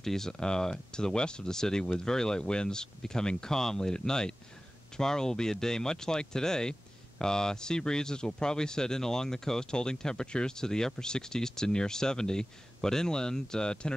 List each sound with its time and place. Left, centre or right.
0.0 s speech: centre